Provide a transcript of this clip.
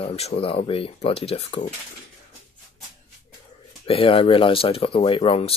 I'm sure that'll be bloody difficult. But here I realised I'd got the weight wrong,